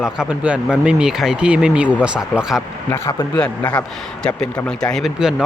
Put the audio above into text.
หรอกครับเพื่อนๆมันไม่มีใครที่ไม่มีอุปสรรคหรอกครับนะครับเพื่อนๆนะครับจะเป็นกำลังใจให้เพื่อนๆเนาะ